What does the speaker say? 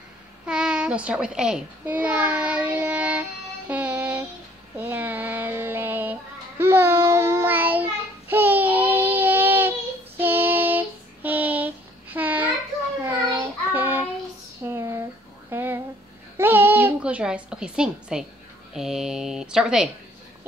No, start with A. You can close your eyes. Okay, sing. Say A. Start with A.